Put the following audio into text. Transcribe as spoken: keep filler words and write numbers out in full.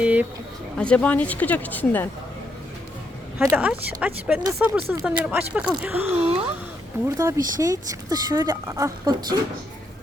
Acaba ne çıkacak içinden? Hadi aç aç, ben de sabırsızlanıyorum. Aç bakalım. Burada bir şey çıktı şöyle. Ah, bakayım.